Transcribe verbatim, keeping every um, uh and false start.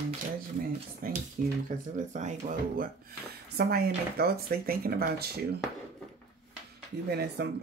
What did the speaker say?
Judgments, thank you. Because it was like, whoa, somebody in their thoughts, they thinking about you. You've been in some.